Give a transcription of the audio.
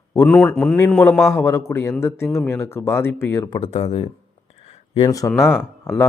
உன்னின் மூலமாக வரக்கூடிய எந்த தீங்கும் எனக்கு பாதிப்பை ஏற்படுத்தாது. ஏன்னு சொன்னால் அல்லாஹ்.